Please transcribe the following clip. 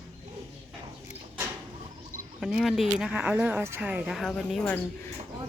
วันนี้วันดีนะคะ เอาเลิกเอาชัยนะคะ วันนี้วัน